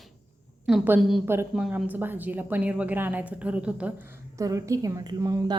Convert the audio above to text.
पण परत मग आमचं भाजीला पनीर वगैरे आणायचं ठरत होतं, तर ठीक आहे म्हटलं मग.